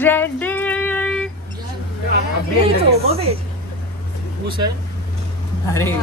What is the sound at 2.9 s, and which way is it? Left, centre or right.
Speech, centre.